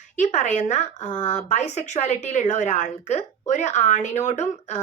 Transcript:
ഈ പറയുന്ന ബൈസെക്ഷുവാലിറ്റിയിലുള്ള ഒരാൾക്ക് ഒരു ആണിനോടും